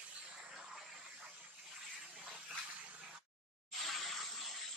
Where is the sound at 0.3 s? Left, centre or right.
Centre.